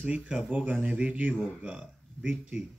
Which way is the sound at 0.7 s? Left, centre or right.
Right.